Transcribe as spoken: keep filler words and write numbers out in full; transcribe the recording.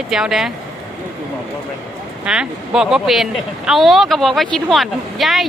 เจ้าเด้ ฮะบอกว่าเป็น เอาก็บอกว่าคิดฮอดยาย。